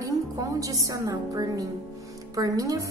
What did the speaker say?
Incondicional por mim, por minha.